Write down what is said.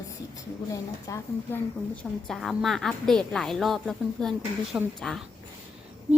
สีคิ้วเลยนะจ๊ะเพื่อนๆคุณผู้ชมจ๋ามาอัปเดตหลายรอบแล้วเพื่อนๆคุณผู้ชมจ๋า